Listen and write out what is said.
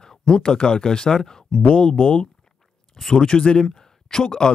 Mutlaka arkadaşlar bol bol soru çözelim. Çok az.